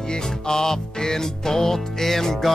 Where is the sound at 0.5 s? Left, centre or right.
Centre.